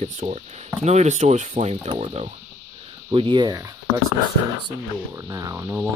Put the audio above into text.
Can store it. There's no way to store his flamethrower though. But yeah, that's Mr. Incindor now. No longer.